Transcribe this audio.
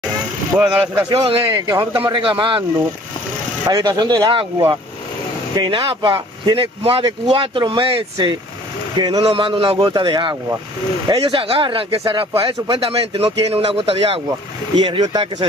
Bueno, la situación es que nosotros estamos reclamando la habitación del agua, que INAPA tiene más de 4 meses que no nos manda una gota de agua. Ellos se agarran que San Rafael supuestamente no tiene una gota de agua y el río está que se